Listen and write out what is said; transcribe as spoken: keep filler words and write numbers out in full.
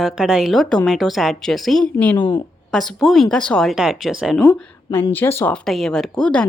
కడాయిలో tomatoes add చేసి నేను పసుపు ఇంకా సాల్ట్ యాడ్ చేశాను. మంచిగా సాఫ్ట్ అయ్యే వరకు దాన్ని.